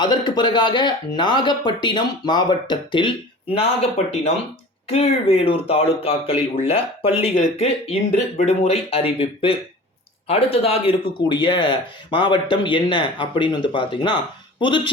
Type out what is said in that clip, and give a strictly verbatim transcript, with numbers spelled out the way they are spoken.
அதற்கு பிறகாக நாகப்பட்டினம் மாவட்டத்தில் நாகப்பட்டினம், கீழ்வேளூர் தாலுகாக்களில் உள்ள பள்ளிகளுக்கு இன்று விடுமுறை அறிவிப்பு. அடுத்ததாக இருக்கக்கூடிய மாவட்டம் என்ன அப்படின்னு வந்து பார்த்தீங்கன்னா புதுச்சேரி.